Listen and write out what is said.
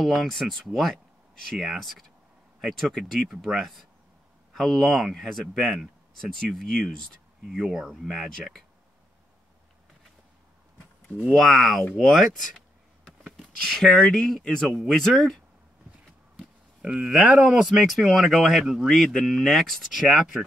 Long since what? She asked. I took a deep breath. How long has it been since you've used your magic? Wow, what? Charity is a wizard? That almost makes me want to go ahead and read the next chapter.